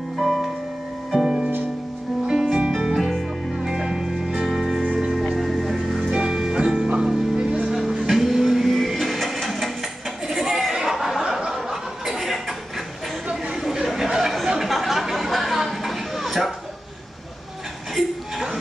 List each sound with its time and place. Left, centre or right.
0.2 s music: centre
3.5 s music: centre
6.0 s music: centre
8.1 s a sound: centre
13.6 s chatter: centre
17.9 s a sound: centre